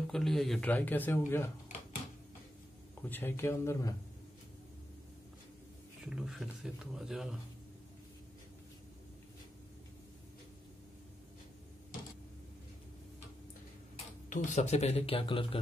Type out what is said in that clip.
कर लिया, ये ड्राई कैसे हो गया, कुछ है क्या अंदर में? चलो फिर से तो आजा। तो सबसे पहले क्या कलर कर।